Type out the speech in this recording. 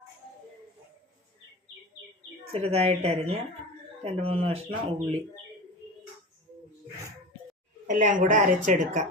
ചെറുതായിട്ടരിഞ്ഞ് 2-3 കഷ്ണം ഉള്ളി എല്ലാം കൂടെ അരച്ചെടുക്കാം.